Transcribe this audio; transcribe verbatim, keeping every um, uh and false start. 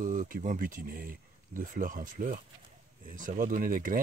qui vont butiner de fleur en fleur. Et ça va donner des graines.